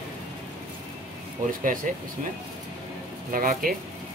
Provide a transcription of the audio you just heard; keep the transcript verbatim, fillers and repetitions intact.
और इसको ऐसे इसमें लगा के।